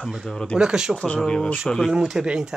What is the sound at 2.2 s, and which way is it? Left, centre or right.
Speech, centre.